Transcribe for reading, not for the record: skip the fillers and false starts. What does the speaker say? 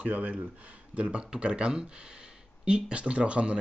Del Back to Karkand y están trabajando en